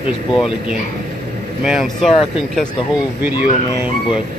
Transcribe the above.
Fishboil again. Man, I'm sorry I couldn't catch the whole video, man, but